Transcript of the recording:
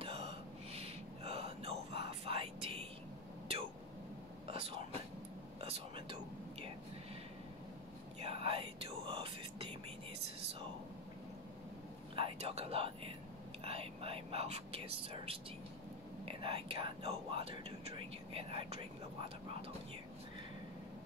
The Nova 5T 2 Assortment 2, yeah. Yeah, I do 15 minutes, so I talk a lot and my mouth gets thirsty and I got no water to drink and I drink the water bottle, yeah.